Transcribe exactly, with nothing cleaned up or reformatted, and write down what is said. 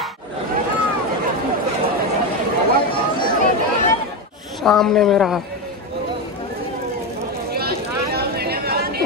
सामने में रहा।